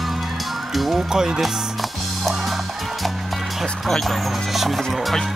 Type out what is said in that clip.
了解です。はい、ごめんなさい。閉めてもらおう。はい。